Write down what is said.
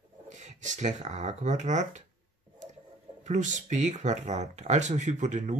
ist gleich a Quadrat plus b Quadrat, also Hypotenuse.